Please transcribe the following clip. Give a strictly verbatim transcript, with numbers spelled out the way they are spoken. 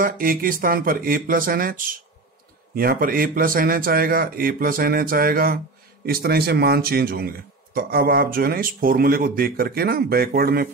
ए के स्थान पर ए plus N H, यहां पर ए plus N H आएगा, ए plus N H आएगा, इस तरह से मान चेंज होंगे। तो अब आप जो है ना इस फॉर्मूले को देख करके ना बैकवर्ड में।